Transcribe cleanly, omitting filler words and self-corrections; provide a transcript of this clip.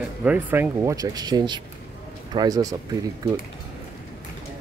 Very frank, Watch Exchange prices are pretty good.